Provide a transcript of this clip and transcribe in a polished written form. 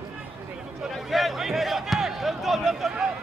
Well done, well done.